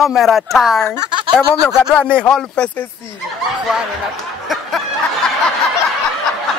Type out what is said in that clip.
Omera tang'. Emomiyo ok adwa ni ihol pesa e simu. Fwane.